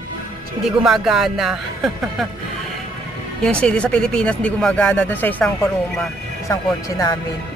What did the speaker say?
Hindi gumagana. Yung CD sa Pilipinas hindi gumagana doon sa isang Kuruma, isang kotse namin.